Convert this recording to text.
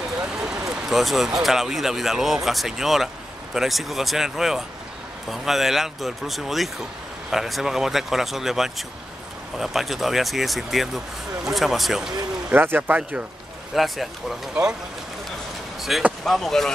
Todo eso de está la vida, vida loca, señora. Pero hay 5 canciones nuevas. Pues un adelanto del próximo disco, para que sepan cómo está el corazón de Pancho. Porque Pancho todavía sigue sintiendo mucha pasión. Gracias, Pancho. Gracias, corazón. ¿Cómo? Sí. Vamos, que nos